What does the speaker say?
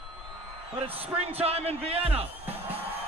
But it's springtime in Vienna.